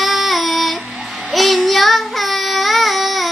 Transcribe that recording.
In your head.